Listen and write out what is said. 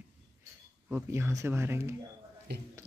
वो अब यहाँ से बाहर आएंगे।